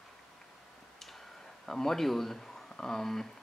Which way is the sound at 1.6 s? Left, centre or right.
Centre.